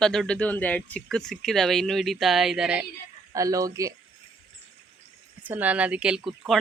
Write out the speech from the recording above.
ದೊಡ್ಡದು, ಒಂದೆರಡು ಚಿಕ್ಕದು ಸಿಕ್ಕಿದಾವೆ, ಇನ್ನೂ ಹಿಡಿತಾ ಇದ್ದಾರೆ ಅಲ್ಲೋಗಿ. ಸೊ ನಾನು ಅದಕ್ಕೆ ಇಲ್ಲಿ ಕುತ್ಕೊಂಡು.